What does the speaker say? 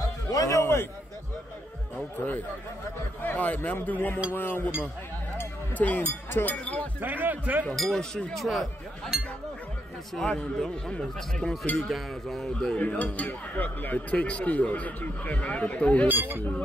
One your way. Okay. All right, man. I'm gonna do one more round with my team Tuck. The horseshoe trap. Let's see what I'm gonna do. I'm gonna sponsor these guys all day, man. It takes skills to throw horseshoes.